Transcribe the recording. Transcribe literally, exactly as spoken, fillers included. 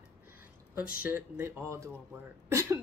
of shit, and they all doing work.